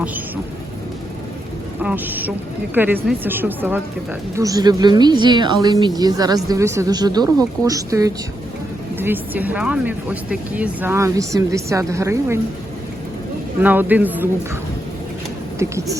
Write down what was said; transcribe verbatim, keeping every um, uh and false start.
А що? А що? Яка різниця, що в салат кидати? Дуже люблю мідії, але мідії зараз, дивлюся, дуже дорого коштують. двісті грамів, ось такі за вісімдесят гривень на один зуб. Такі.